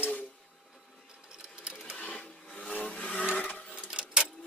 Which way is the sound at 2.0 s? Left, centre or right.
Centre.